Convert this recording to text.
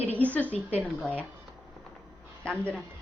일이 있을 수 있다는 거예요. 남들한테.